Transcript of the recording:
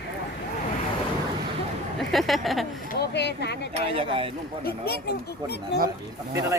โอเคสารใจ อยากไอ้ลุงพ่นเนาะคนหน้าตาดี ติดอะไร